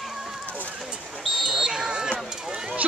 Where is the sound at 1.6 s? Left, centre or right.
Right.